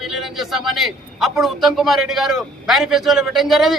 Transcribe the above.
విలీనం చేస్తామని అప్పుడు ఉత్తమ్ కుమార్ రెడ్డి గారు మేనిఫెస్టోలో పెట్టడం జరిగింది.